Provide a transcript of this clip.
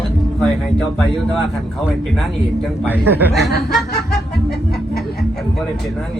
คอยให้เจ้าไปอยู่แต่ว่าคันเขาให้เป็นนางเอกจังไป คันบ่ได้เป็นนาง